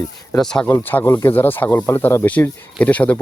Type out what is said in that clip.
এটা ছাগলকে যারা ছাগল পালে তারা বেশি এটার সাথে।